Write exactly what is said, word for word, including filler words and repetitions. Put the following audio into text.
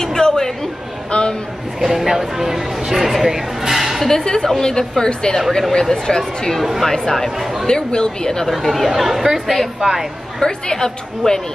Keep going. Um, just kidding, that was me. She looks great. So this is only the first day that we're gonna wear this dress to MiSci. There will be another video. First day of five. First day of twenty.